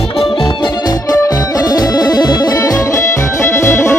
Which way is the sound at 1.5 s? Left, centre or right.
Left.